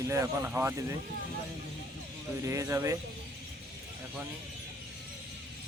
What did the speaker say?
এখন হাওয়া দিবে, তৈরি হয়ে যাবে এখনই।